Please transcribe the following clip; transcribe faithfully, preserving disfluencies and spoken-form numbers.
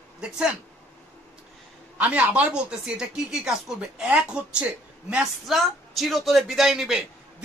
দেখছেন? আমি আবার বলতেছি এটা কি কি কাজ করবে। এক হচ্ছে ম্যাসরা চিরতরে বিদায় নিবে।